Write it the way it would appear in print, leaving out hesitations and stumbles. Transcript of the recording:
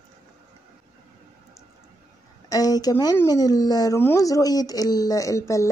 كمان من الرموز رؤية البلاع.